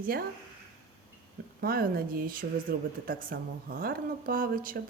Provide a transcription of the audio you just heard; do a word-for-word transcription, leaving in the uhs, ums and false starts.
Я маю надію, що ви зробите так само гарно павича.